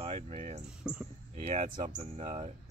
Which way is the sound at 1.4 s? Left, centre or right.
Right.